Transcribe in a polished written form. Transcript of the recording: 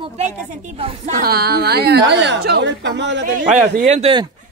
Te sentí pausado. Ah, vaya, vaya, ahora el pasmado de la telita. Vaya, siguiente.